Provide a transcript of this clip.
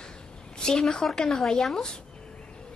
Si es mejor que nos vayamos.